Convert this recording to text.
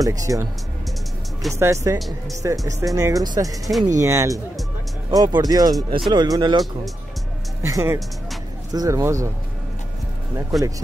Colección. Aquí está este negro, está genial. Oh, por Dios, eso lo vuelve uno loco. Esto es hermoso. Una colección.